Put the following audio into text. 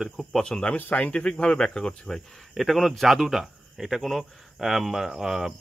খুব পছন্দ। আমি সাইন্টিফিকভাবে ব্যাখ্যা করছি ভাই, এটা কোনো জাদু না, এটা কোনো